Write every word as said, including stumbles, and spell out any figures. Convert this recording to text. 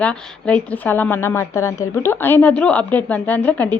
ರೈತರ ಸಾಲ ಮನ್ನಾ ಮಾಡ್ತಾರಾ ಅಂತ ಹೇಳ್ಬಿಟ್ಟು. ಏನಾದರೂ ಅಪ್ಡೇಟ್ ಬಂತ ಅಂದರೆ ಖಂಡಿತ.